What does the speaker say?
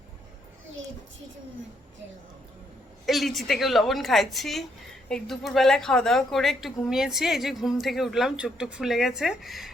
এই লিচি থেকেও লবণ খাইছি। এই দুপুরবেলায় খাওয়া দাওয়া করে একটু ঘুমিয়েছি। এই যে ঘুম থেকে উঠলাম, চোখ টোখ ফুলে গেছে।